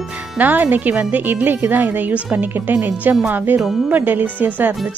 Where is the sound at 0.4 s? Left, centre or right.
Right.